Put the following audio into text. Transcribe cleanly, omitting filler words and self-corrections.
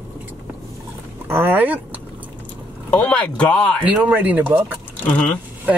All right. Oh my God. You know I'm writing a book. Mm-hmm.